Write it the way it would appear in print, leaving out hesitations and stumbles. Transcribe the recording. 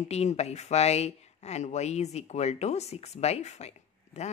19 by 5 and y is equal to 6 by 5.